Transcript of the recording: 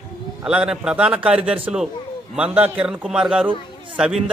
అలాగనే ప్రధాన కార్యదర్శులు మందా కిరణ్ కుమార్ గారు, సవింద.